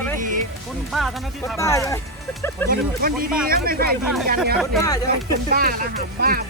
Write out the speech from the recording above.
คนบ้าเท่านั้นที่ทำได้ คนดีๆก็ไม่ค่อยพิมพ์กันครับ คนบ้าใช่ไหม คนบ้าละหำบ้า